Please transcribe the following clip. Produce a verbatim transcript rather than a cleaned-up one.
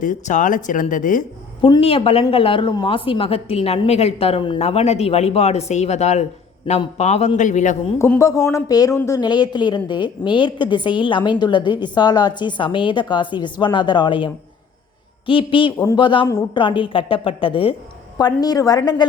சால சிறந்தது. புண்ணிய பலன்கள் அருளும் மாசி மகத்தில் நன்மைகள் தரும் நவநதி வழிபாடு செய்வதால் நம் பாவங்கள் விலகும். கும்பகோணம் பேருந்து நிலையத்திலிருந்து மேற்கு திசையில் அமைந்துள்ளது விசாலாட்சி சமேத காசி விஸ்வநாதர் ஆலயம். கிபி ஒன்பதாம் நூற்றாண்டில் கட்டப்பட்டது. பன்னிரு வருடங்கள்.